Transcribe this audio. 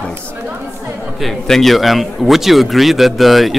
place. Okay, thank you. Would you agree that the